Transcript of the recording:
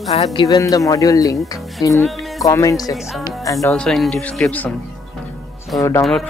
I have given the module link in comment section and also in description. So download.